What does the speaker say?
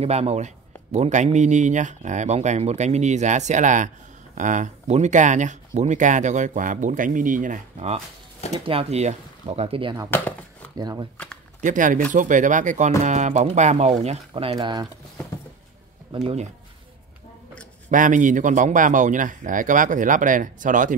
Cái ba màu này, bốn cánh mini nhá. Đấy, bóng cánh bốn cánh mini giá sẽ là 40k nhá, 40k cho cái quả bốn cánh mini như này. Đó. Tiếp theo thì bỏ cả cái đèn học, đèn học đây. Tiếp theo thì bên shop về cho bác cái con bóng ba màu nhá. Con này là bao nhiêu nhỉ? 30.000 cho con bóng ba màu như này. Đấy, các bác có thể lắp ở đây này. Sau đó thì